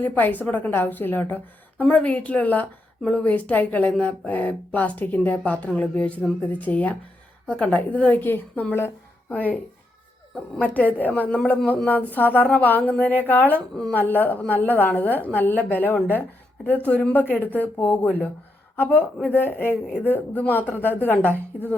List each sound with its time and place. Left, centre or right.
0.0 s a woman's voice: left
1.8 s a woman's voice: left
8.2 s a woman's voice: left
10.6 s a woman's voice: left